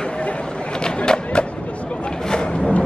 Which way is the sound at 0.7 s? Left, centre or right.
Left.